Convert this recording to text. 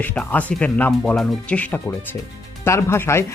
আসিফের নাম বলানোর চেষ্টা করেছে। তার ভাষায়,